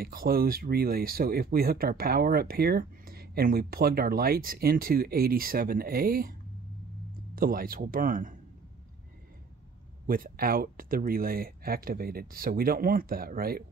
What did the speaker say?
A closed relay. So if we hooked our power up here and we plugged our lights into 87A, the lights will burn without the relay activated. So we don't want that, right?